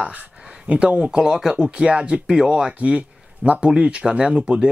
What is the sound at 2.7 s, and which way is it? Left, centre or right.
Speech, right.